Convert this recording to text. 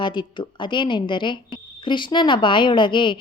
ಕಾದಿತ್ತು. ಅದೇನೆಂದರೆ, ಕೃಷ್ಣನ ಬಾಯೊಳಗೆ.